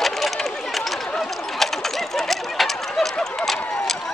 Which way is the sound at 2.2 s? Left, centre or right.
Centre.